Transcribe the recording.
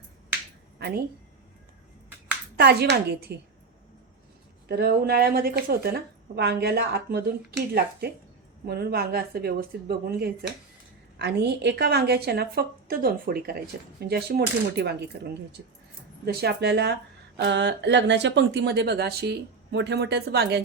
आणि ताजी वांगी आहेत ही. तर उन्हाळ्यामध्ये कसं होतं ना, वांग्याला आतमधून कीड लागते, म्हणून वांगा असं व्यवस्थित बघून घ्यायचं. आणि एका वांग्याच्या ना फक्त 2 फोडी करायच्या, म्हणजे अशी मोठी मोठी वांगी करून घ्यायची. जशी आपल्याला लग्नाच्या पंक्तीमध्ये बघा अशी मोठ्या मोठ्याच वांग्यांची.